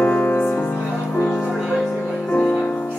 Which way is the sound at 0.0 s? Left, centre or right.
Left.